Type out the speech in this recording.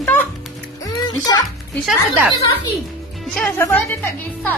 Nisha? Nisha sedap. Nisha siapa? Dia tak kisah.